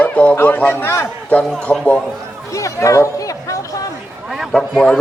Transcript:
จบัวพันธ์จันคำวง นะครับ นักมวย